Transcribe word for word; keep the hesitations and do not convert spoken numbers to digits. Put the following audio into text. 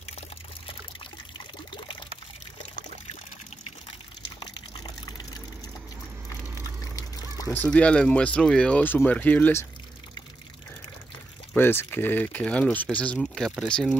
En estos días les muestro videos sumergibles, pues que quedan los peces que aprecien.